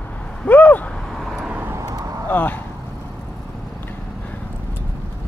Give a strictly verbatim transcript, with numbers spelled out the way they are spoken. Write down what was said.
Woo! Ah.